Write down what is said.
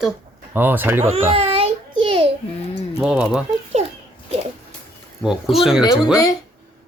어, 잘 익었다. 먹어봐봐. 뭐 고추장에다 찍은 거야? 매운데?